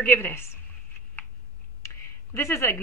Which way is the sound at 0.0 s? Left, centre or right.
Left.